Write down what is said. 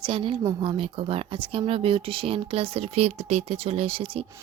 Channel মহুয়া makeover. আজকে আমরা beautician ক্লাসের ফিফথ ডেতে চলে এসেছি।